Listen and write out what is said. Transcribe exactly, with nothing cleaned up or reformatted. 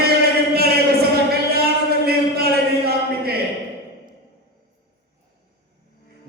ಇರ್ತಾಳೆ, ಬಸವ ಕಲ್ಯಾಣದಲ್ಲಿ ಇರ್ತಾಳೆ ನೀಲಾಂಬಿಕೆ.